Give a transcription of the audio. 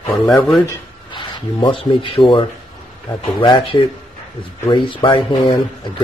For leverage, you must make sure that the ratchet is braced by hand.